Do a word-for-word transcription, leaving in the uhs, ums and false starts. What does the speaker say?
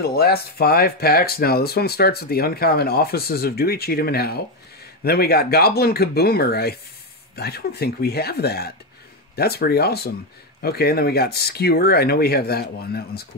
The last five packs now. This one starts with the uncommon Offices of Dewey, Cheatham, and Howe. And then we got Goblin Kaboomer. I th- I don't think we have that. That's pretty awesome. Okay, and then we got Skewer. I know we have that one. That one's cool.